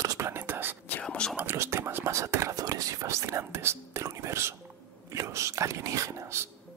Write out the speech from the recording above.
Otros planetas, llegamos a uno de los temas más aterradores y fascinantes del universo, los alienígenas.